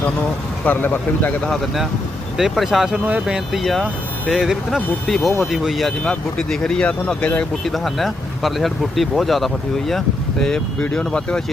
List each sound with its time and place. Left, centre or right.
0.6 s speech: left
1.4 s speech: centre
2.4 s speech: centre
3.6 s speech: centre
6.0 s speech: centre
7.6 s speech: centre